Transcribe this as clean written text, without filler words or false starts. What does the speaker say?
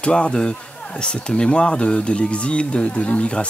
De cette mémoire de l'exil, de l'immigration.